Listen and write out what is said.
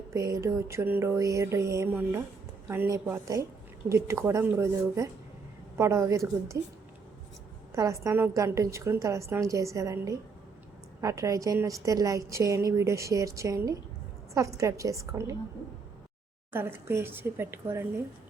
పేలు, చుండ్రు, ఏళ్ళు ఏముండవు, అన్నీ పోతాయి. జుట్టు కూడా మృదువుగా పొడవుగా ఎదుగుద్ది. తలస్నానం ఒక గంట ఉంచుకుని తలస్నానం చేసేయాలండి. ఆ ట్రై చేయండి. నచ్చితే లైక్ చేయండి, వీడియో షేర్ చేయండి, సబ్స్క్రైబ్ చేసుకోండి. తలకి పేస్ట్ పెట్టుకోవాలండి.